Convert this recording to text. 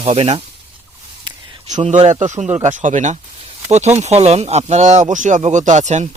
হবে না সুন্দর, এত সুন্দর ঘাস হবে না। প্রথম ফলন আপনারা অবশ্যই অবগত আছেন।